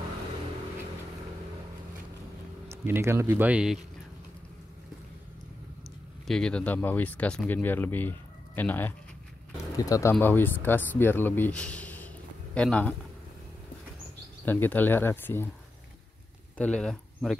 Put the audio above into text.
Ini kan lebih baik. Oke, kita tambah whiskas mungkin biar lebih enak ya. Kita tambah whiskas biar lebih enak. Dan kita lihat reaksinya. Kita lihat ya, mereka.